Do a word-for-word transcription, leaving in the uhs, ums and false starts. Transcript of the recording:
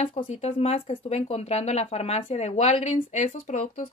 Unas cositas más que estuve encontrando en la farmacia de Walgreens. Estos productos.